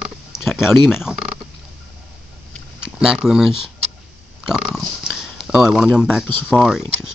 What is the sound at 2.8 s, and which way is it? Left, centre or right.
Speech, centre.